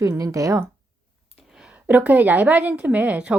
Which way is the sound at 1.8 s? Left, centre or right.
Right.